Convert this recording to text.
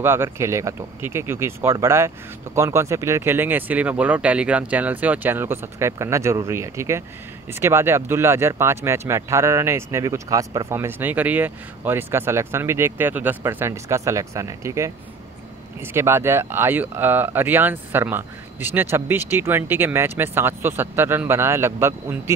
अगर खेलेगा तो, ठीक है, क्योंकि स्क्वाड बड़ा है तो कौन कौन से प्लेयर खेलेंगे इसीलिए मैं बोल रहा हूँ टेलीग्राम चैनल से, और चैनल को सब्सक्राइब करना जरूरी है, ठीक है। इसके बाद है अब्दुल्ला अजहर, 5 मैच में 18 रन है, इसने भी कुछ खास परफॉर्मेंस नहीं करी है और इसका सिलेक्शन भी देखते हैं तो 10% इसका सिलेक्शन है, ठीक है। इसके बाद है अरियान शर्मा, जिसने 26 T20 के मैच में 770 रन बनाए, लगभग 29।